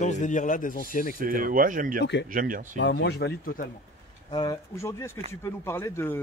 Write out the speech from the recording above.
Dans ce délire-là, des anciennes, etc. Ouais, j'aime bien. Ok. J'aime bien. Bah, moi, je valide totalement. Aujourd'hui, est-ce que tu peux nous parler de